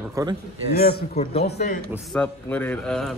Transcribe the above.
Recording? Yes, record. Don't say it. What's up with it?